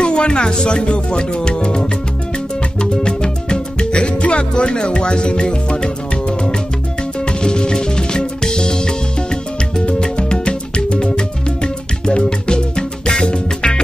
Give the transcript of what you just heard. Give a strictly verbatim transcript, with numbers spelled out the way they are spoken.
Ụwa na-asọ ndị ụfọdụ, etu a ka ọ na-ewazi ndị ụfọdụ nụ.